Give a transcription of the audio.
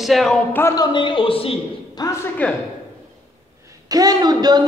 Seront pardonnés aussi. Parce que quand nous donnons